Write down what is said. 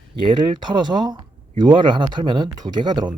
얘를 털어서 유아를 하나 털면은 두 개가 들어온다.